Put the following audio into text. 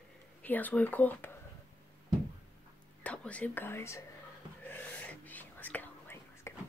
He has woke up. That was him, guys. Let's get out of the way. Let's get out.